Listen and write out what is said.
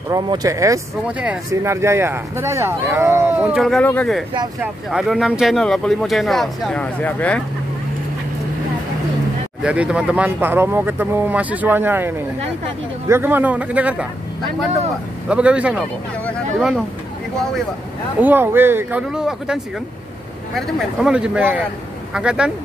Romo CS. Romo CS. Sinar Jaya. Sinar Jaya. Ya, muncul galo kagek? Siap, siap, siap. Ado enam channel apa limo channel? Siap, siap. Ya, siap ya. Jadi teman-teman, Pak Romo ketemu mahasiswanya ini. Dia ke mano? Nak ke Jakarta? Nak ke Bandung, Pak. Lah begawe sana apa? Iya, begawe sana. Di mano? Di Huawei, Pak. Huawei. Kau dulu akuntansi kan? Manajemen. Oh, manajemen. Keuangan. Angkatan?